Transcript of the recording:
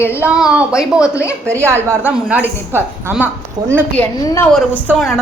எல்லா வைபவத்திலையும் பெரியாழ்வார் தான் முன்னாடி நிற்பார். ஆமாம், பொண்ணுக்கு என்ன ஒரு உற்சவம்.